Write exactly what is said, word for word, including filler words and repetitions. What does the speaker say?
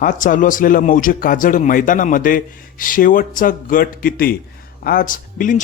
आज चालू असलेला मौजे काझड मैदानामध्ये शेवटचा गट किती? आज मिलिंद.